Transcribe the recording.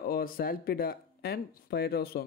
or Salpida and Pyrosome.